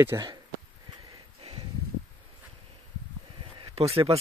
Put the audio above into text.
После.